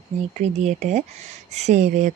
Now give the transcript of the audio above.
විදියට සේවය.